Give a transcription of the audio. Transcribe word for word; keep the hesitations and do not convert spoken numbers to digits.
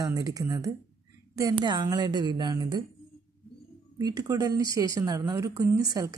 വന്നിരിക്കുന്നത്. ഇത് എന്റെ ആങ്ങളയുടെ വീടാണിത്. വീട്ടിൽ കൂടലിന് ശേഷം നടന്ന ഒരു കുഞ്ഞു സൽക്കാരം.